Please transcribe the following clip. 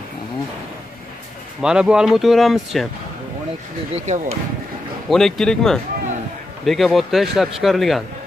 Mana bu armaturamizchi? 12lik Bekobod. 12likmi? Bekobodda ishlab chiqarilgan.